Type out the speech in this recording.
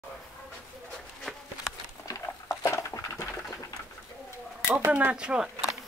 Open that trunk.